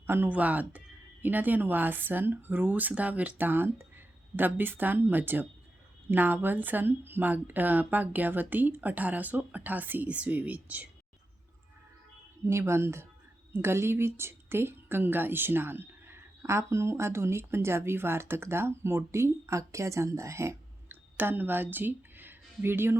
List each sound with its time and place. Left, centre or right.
0.3 s a woman's voice: right
12.5 s a woman's voice: right
20.9 s speech: right